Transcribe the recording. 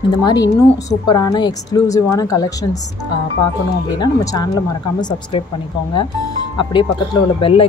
இந்த மாதிரி இன்னும் சூப்பரான எக்ஸ்க்ளூசிவான கலெக்ஷன்ஸ் பார்க்கணும் அப்படின்னா நம்ம சேனலை மறக்காமல் சப்ஸ்கிரைப் பண்ணிக்கோங்க. அப்படியே பக்கத்தில் உள்ள பெல்.